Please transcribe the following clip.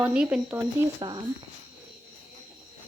อนนี้เป็นตอนที่3